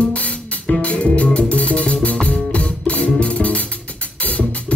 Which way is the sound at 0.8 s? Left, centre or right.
Left.